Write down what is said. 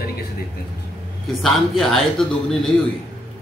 तरीके से देखते हैं? किसान की आय तो दोगुनी नहीं हुई।